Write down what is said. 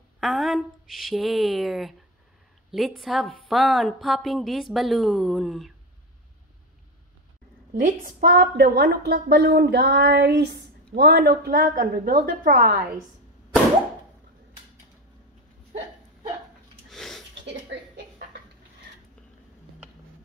And share. Let's have fun popping this balloon. Let's pop the 1 o'clock balloon, guys. 1 o'clock and reveal the prize. Scary.